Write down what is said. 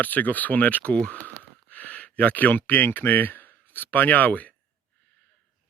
Zobaczcie go w słoneczku, jaki on piękny, wspaniały.